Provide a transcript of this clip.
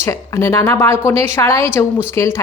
છે અને નાના બાળકોને શાળાએ જવું મુશ્કેલ થાય.